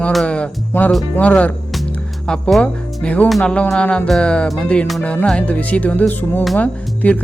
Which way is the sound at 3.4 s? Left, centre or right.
Left.